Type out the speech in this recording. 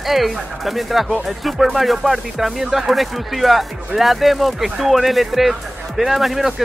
Ace, también trajo el Super Mario Party, también trajo en exclusiva la demo que estuvo en L3 de nada más ni menos que